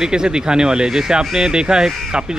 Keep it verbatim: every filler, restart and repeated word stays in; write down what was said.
तरीके से दिखाने वाले हैं। जैसे आपने देखा है काफ़ी।